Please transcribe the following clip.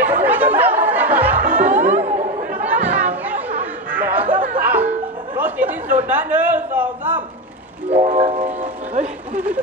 รถติดที่สุดนะ1 2 3